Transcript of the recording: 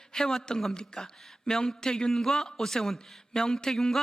해왔던 겁니까? 명태균과 오세훈, 명태균과